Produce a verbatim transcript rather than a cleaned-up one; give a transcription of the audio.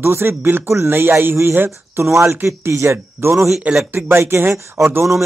दूसरी बिल्कुल नई आई हुई है तुनवाल की टीजेड। दोनों ही इलेक्ट्रिक बाइकें हैं और दोनों में।